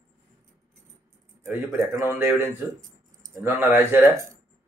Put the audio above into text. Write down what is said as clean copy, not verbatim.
ఎవరు చెప్పారు? ఎక్కడ ఉంది ఎవిడెన్స్? ఎందువల్ల రాశారా?